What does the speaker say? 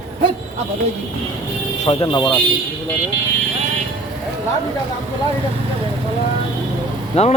শয়তান আবার আছে। না।